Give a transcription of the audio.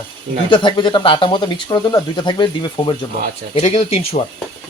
দুইটা থাকবে যেটা আমরা আটা মতো মিক্স করার জন্য, আর দুইটা থাকবে ডিমে ফোমের জন্য। এটা কিন্তু 300 ওয়াট।